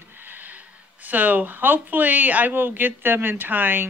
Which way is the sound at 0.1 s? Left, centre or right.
Right.